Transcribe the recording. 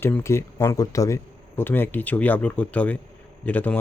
সিস্টেমকে অন করতে হবে। প্রথমে একটি ছবি আপলোড করতে হবে, যেটা তোমার।